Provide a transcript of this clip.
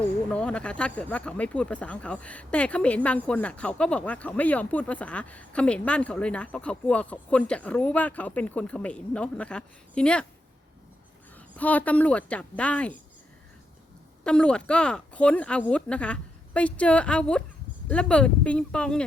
รู้เนาะนะคะ ถ้าเกิดว่าเขาไม่พูดภาษาของเขา แต่เขมรบางคนน่ะ เขาก็บอกว่าเขาไม่ยอมพูดภาษาเขมรบ้านเขาเลยนะ เพราะเขากลัวคนจะรู้ว่าเขาเป็นคนเขมรเนาะนะคะ ทีเนี้ย พอตำรวจจับได้ ตำรวจก็ค้นอาวุธนะคะ ไปเจออาวุธระเบิดปิงปองเนี่ย